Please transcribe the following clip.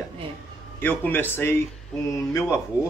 Eu comecei com meu avô.